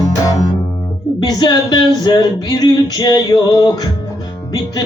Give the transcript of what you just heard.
Bize benzer bir ülke yok. Bitti.